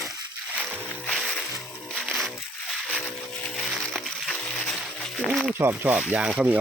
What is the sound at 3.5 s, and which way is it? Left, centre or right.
Music, centre.